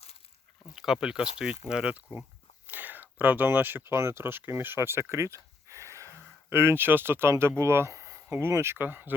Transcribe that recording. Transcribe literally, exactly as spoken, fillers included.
Капелька стоїть на рядку. Правда, в наші плани трошки мішався кріт. Він часто там, де була луночка,